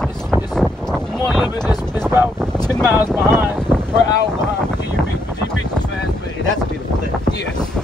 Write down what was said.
It's more a little bit. It's about 10 miles behind per hour behind Virginia Beach. Virginia Beach is fast paced. Yeah, that's a beautiful thing. Yes.